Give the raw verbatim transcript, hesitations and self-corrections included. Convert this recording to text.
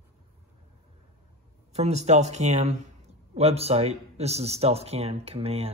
From the StealthCam website, this is StealthCam Command.